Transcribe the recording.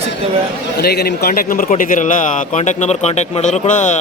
ಸಿಗ್ತವೆ. ಅಂದರೆ ಈಗ ನಿಮ್ಮ ಕಾಂಟ್ಯಾಕ್ಟ್ ನಂಬರ್ ಕೊಟ್ಟಿದ್ದೀರಲ್ಲ, ಆ contact number contact ಮಾಡಿದ್ರು ಕೂಡ.